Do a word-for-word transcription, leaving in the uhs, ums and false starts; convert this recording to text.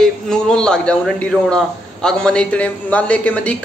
नू रोन लग जाऊं रंडी रोना अगर मैंने इतने मान ले के मैं।